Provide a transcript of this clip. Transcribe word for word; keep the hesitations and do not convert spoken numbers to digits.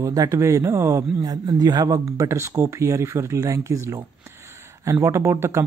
That way, you know, you have a better scope here if your rank is low. And what about the